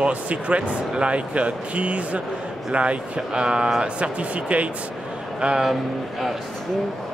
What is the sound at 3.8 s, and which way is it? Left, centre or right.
Speech, right.